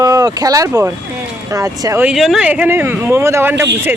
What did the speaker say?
ও, খেলার পর? আচ্ছা, ওই জন্য এখানে মোমো দোকানটা বসে।